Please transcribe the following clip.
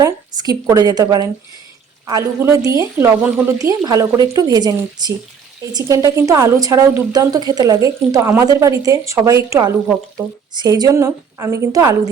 Skip করে যেতে পারেন। আলুগুলো দিয়ে লবণ হলুদ দিয়ে ভালো করে একটু ভেজে নিচ্ছি। এই চিকেনটা কিন্তু আলু ছাড়াও দুর্দান্ত খেতে লাগে, কিন্তু আমাদের বাড়িতে সবাই একটু আলু ভক্ত, সেই জন্য আমি কিন্তু আলু।